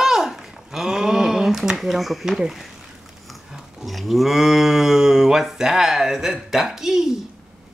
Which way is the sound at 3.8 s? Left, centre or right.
Centre.